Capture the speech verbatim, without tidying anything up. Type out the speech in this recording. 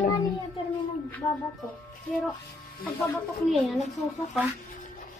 Ano niya, pero may nagbabatok. Pero pagbabatok niya, nagsusuka.